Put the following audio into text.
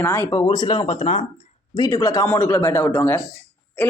ஏன்னா இப்போ ஒரு சிலவங்க பார்த்தோன்னா வீட்டுக்குள்ளே காம்பவுண்டுக்குள்ளே பேட்டா ஓட்டுவாங்க.